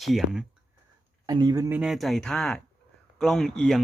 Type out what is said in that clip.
เฉียง อันนี้เพื่อนไม่แน่ใจถ้ากล้องเอียง